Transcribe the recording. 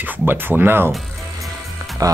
But for now,